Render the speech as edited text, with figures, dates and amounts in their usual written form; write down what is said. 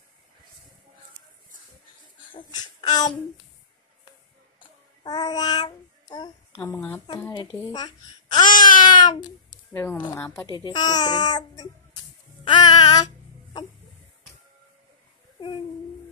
Ngomong apa, Dede? Dia ngomong apa, Dede Putri?